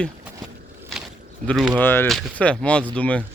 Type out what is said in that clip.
Друга елічка. Це Мазду ми.